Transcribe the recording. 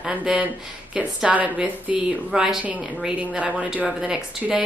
And then get started with the writing and reading that I want to do over the next 2 days.